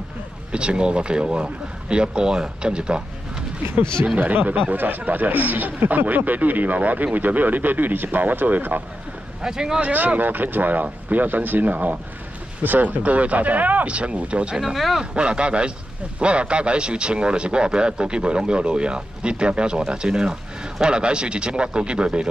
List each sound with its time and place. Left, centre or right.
0.5 s speech: right
4.2 s speech: right
9.4 s speech: centre
9.8 s speech: right
14.6 s speech: centre
15.0 s speech: right